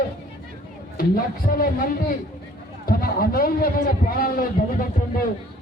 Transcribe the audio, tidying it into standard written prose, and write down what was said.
లక్షల మంది తమ అమూల్యమైన ప్రాణాలను బలిపెట్టిండు.